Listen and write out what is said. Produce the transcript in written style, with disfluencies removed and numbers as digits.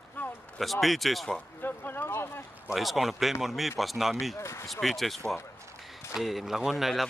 That's BJ's fault. But he's gonna blame on me, but it's not me. It's BJ's fault. E lagona i lava.